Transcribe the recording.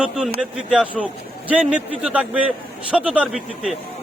নতুন নেতৃত্বে আসুক, যে নেতৃত্ব থাকবে সততার ভিত্তিতে।